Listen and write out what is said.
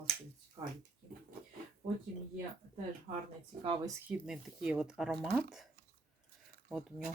Цікаві такі. Потім є теж гарний, цікавий східний такий от аромат. От у нього.